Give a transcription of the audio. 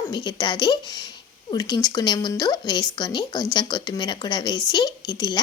మిగతాది ఉడికించుకునే ముందు వేసుకొని కొంచెం కొత్తిమీర కూడా వేసి ఇది ఇలా.